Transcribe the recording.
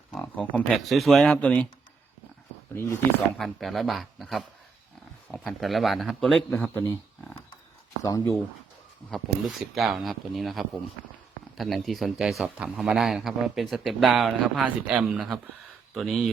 ของ Compact สวยๆนะครับตัวนี้ ตัวนี้อยู่ที่ 2,800 บาทนะครับ2,800 บาทนะครับ ตัวเล็กนะครับตัวนี้2U นะครับผมลึก 19 นะครับตัวนี้นะครับผม ท่านไหนที่สนใจสอบถามเข้ามาได้นะครับว่าเป็น step down นะครับ 50 แอมป์นะครับ ตัวนี้อยู่